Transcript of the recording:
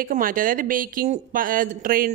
മാറ്റും. അതായത് baking tray.